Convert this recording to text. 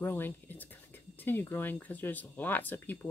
Growing. It's going to continue growing because there's lots of people.